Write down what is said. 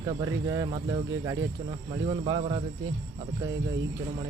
ಬರ್ರಿ, ಈಗ ಮೊದ್ಲು ಹೋಗಿ ಗಾಡಿ ಹಚ್ಚುನು. ಮಳಿ ಒಂದು ಭಾಳ ಬರತೈತಿ, ಅದಕ್ಕೆ ಈಗ ಈಗ ಚಲೋ ಮಾಡಿ.